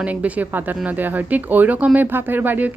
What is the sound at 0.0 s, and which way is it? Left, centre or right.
A woman's voice, right.